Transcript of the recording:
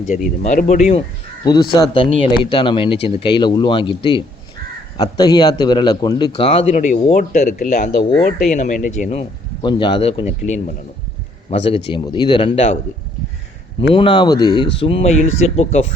ஜதீது. மறுபடியும் புதுசாக தண்ணியை லைட்டாக நம்ம என்ன செய்யணும், கையில் உள்வாங்கிட்டு அத்தகையாத்து விரலை கொண்டு காதினுடைய ஓட்டை இருக்குல்ல, அந்த ஓட்டையை நம்ம என்ன செய்யணும், கொஞ்சம் அதை கொஞ்சம் க்ளீன் பண்ணணும் மசகு செய்யும்போது. இது ரெண்டாவது. மூணாவது, சும்மா யுல்சிக்கு.